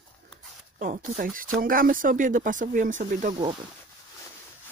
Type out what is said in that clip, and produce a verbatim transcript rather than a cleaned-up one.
O, tutaj ściągamy sobie, dopasowujemy sobie do głowy.